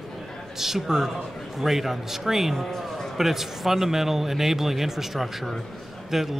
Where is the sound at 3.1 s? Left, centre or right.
Centre.